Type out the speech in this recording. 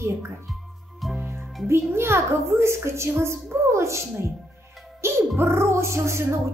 Пекарь. Бедняга выскочил из булочной и бросился на.